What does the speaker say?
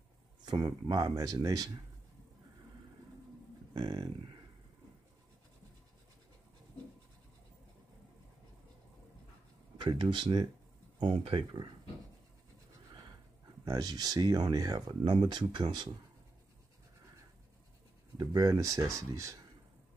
from my imagination and producing it on paper. As you see, I only have a number 2 pencil, the bare necessities.